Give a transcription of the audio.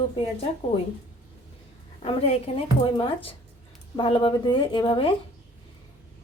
পেঁয়াজা কই। আমরা এখানে কই মাছ ভালোভাবে ধুয়ে এভাবে।